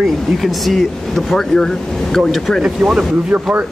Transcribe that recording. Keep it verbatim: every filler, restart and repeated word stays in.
You can see the part you're going to print. If you want to move your part,